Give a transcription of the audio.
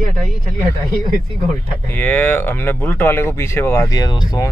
हटाइए, चलिए हटाइए, इसी को उल्टा कर। ये हमने बुलेट वाले को पीछे भगा दिया दोस्तों।